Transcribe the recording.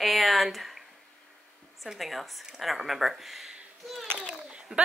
And something else. I don't remember. But